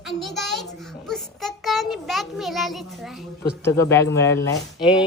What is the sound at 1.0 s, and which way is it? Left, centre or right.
A child's voice, centre.